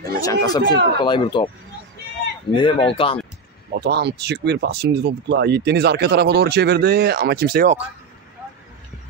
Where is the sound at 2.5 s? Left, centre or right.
Left.